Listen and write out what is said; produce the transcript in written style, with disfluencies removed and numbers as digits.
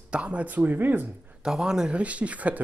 Damals so gewesen. Da war eine richtig fette